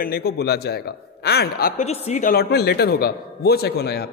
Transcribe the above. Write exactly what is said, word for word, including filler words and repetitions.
करने को बोला जाएगा। एंड आपका जो seat allotment letter होगा वो चेक होना है यहाँ।